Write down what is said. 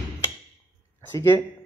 Así que